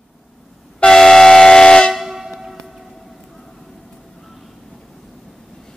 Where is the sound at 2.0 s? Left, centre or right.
Centre.